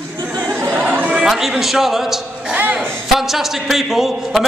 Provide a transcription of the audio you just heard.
And even Charlotte. Fantastic people.